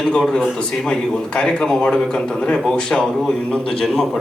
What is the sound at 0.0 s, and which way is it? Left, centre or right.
A man's voice, centre.